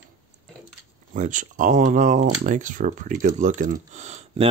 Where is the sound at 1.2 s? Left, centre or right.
Right.